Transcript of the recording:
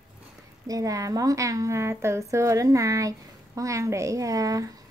Đây là món ăn từ xưa đến nay, món ăn để.